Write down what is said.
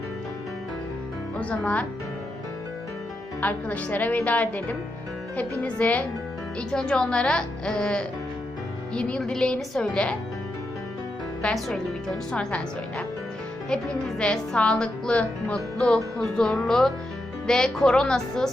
O zaman arkadaşlara veda edelim. Hepinize ilk önce onlara yeni yıl dileğini söyle. Ben söyleyeyim ilk önce, sonra sen söyle. Hepinize sağlıklı, mutlu, huzurlu ve koronasız.